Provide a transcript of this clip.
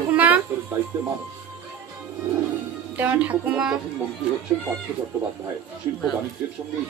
ঠাকুমা, দায়িত্বের মানুষ। এটা আমার ঠাকুমা। মন্ত্রী হচ্ছেন পার্থ চট্টোপাধ্যায়। শিল্প বাণিজ্যের সঙ্গে।